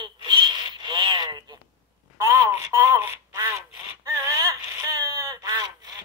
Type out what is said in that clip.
We scared.